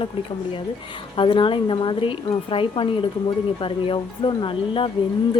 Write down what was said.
குடிக்க முடியாது. அதனால இந்த மாதிரி ஃப்ரை பண்ணி எடுக்கும்போது இங்கே பாருங்கள் எவ்வளோ நல்லா வெந்து.